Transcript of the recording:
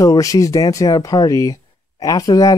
Where she's dancing at a party. After that